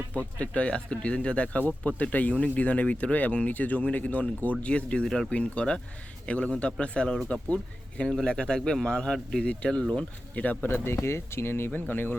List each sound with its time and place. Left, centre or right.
0.3 s speech: left
9.3 s speech: left
10.3 s speech: left
10.7 s speech: left
11.7 s speech: left